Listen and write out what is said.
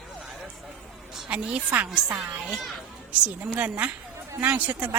อันนี้ฝั่งสาย สีน้ำเงินนะ นั่ง shuttle bus.